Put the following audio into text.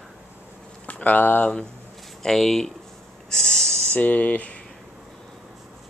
A C.